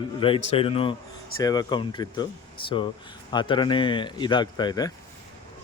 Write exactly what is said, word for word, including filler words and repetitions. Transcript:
Right ಸೈಡೂ ಸೇವಾ counter ಇತ್ತು. So ಆ ಥರನೇ ಇದಾಗ್ತಾ ಇದೆ.